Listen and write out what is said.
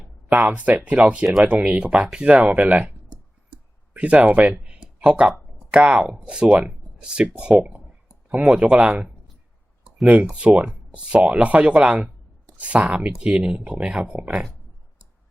ตาม step ที่เราเขียนไว้ตรงนี้ถูกปะพี่จะเอามาเป็นอะไร พี่จะเอามาเป็นเท่ากับ9ส่วน16ทั้งหมดยกกำลัง1ส่วน2แล้วค่อยยกกำลัง3อีกทีหนึ่งถูกไหมครับผมอ่ะ